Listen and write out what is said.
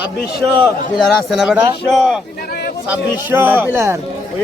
2600। Pillar আছে না বেটা? 2600। পিলার।